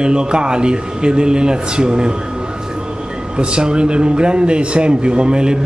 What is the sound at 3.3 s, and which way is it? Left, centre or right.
A man's voice, right.